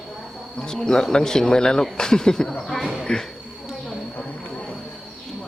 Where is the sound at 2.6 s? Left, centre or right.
Centre.